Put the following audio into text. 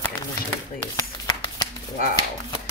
Admission, please. Wow.